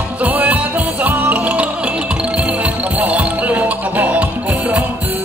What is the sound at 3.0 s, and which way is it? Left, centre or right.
Music, right.